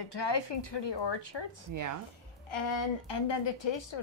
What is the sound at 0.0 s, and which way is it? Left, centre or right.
A woman's voice, left.